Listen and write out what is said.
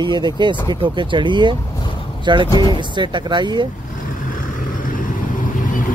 ये देखिए स्किड होके चढ़ी है, चढ़ के इससे टकराई है।